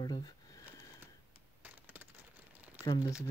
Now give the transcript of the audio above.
Of from this.